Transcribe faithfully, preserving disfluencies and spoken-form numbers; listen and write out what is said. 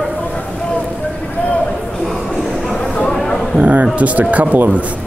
All right, just a couple of